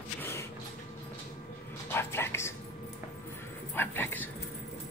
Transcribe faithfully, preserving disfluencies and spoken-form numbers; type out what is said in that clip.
White flags. White flags.